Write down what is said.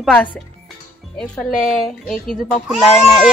আছে। এইফালে এইকেইজোপা ফুলাই নাই।